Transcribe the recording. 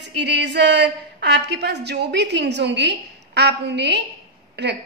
Eraser, आपके पास जो भी थिंग्स होंगी आप उन्हें रख।